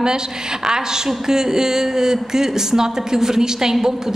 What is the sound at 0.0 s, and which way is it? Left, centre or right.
A man's voice, right.